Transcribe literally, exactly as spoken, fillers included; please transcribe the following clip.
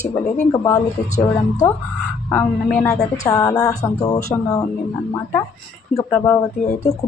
ఇవ్వలేదు. ఇంకా బాలు తెచ్చి ఇవ్వడంతో మీనాకైతే చాలా సంతోషంగా ఉండిందనమాట. ఇంకా ప్రభావతి అయితే.